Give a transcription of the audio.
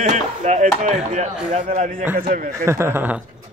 Eso es tirar de la niña en caso de emergencia.